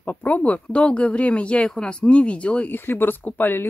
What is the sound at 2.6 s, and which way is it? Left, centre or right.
Speech, left.